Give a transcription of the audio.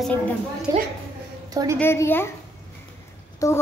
एकदम, ठीक है, थोड़ी देर ही है। तो।